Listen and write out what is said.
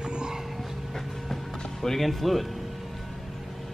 Putting in fluid.